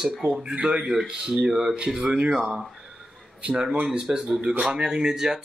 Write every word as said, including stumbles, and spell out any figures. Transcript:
Cette courbe du deuil qui, euh, qui est devenue un, finalement une espèce de, de grammaire immédiate.